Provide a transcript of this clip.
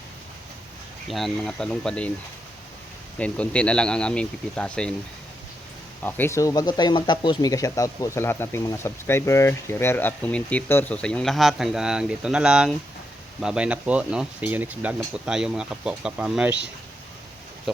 Yan, mga talong pa din. Then konti na lang ang aming pipitasin. Okay, so bago tayo magtapos, mega shoutout po sa lahat nating mga subscriber, sharer at commentator. So sa inyong lahat, hanggang dito na lang. Bye-bye na po, no? See you next vlog na po tayo, mga kapwa ka-farmers. So